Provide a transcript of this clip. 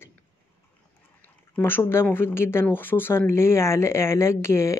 المشروب ده مفيد جدا وخصوصا لعلاج.